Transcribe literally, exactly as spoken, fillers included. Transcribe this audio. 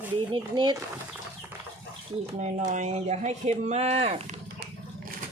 ดีนิดๆ อีกหน่อยๆ อย่าให้เค็มมาก